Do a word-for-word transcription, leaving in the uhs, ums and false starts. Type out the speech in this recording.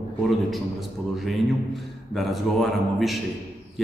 Porodičnom raspoloženju, da razgovaramo više.